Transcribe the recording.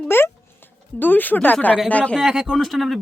200 টাকা। এগুলো আপনি এক এক অনুষ্ঠানে আপনি।